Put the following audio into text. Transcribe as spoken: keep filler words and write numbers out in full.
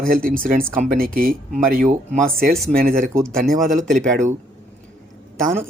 Health insurance కంపెనీకి మరియు మా సేల్స్ మేనేజర్కు ధన్యవాదాలు తెలిపాడు. తాను.